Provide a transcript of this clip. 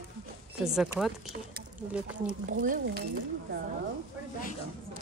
Это закладки для книг.